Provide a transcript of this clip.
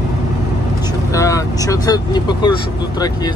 Что-то не похоже, чтобы тут truck.